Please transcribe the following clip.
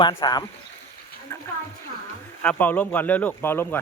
บาล 3 อนุบาล 3 อ่ะ เป่าลมก่อนเร็วลูก เป่าลมก่อน